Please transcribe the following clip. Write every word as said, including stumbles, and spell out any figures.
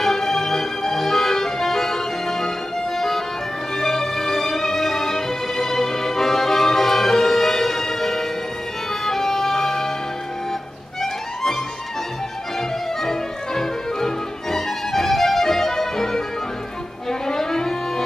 (no speech)